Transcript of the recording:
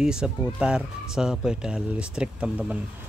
Seputar sepeda listrik teman-teman.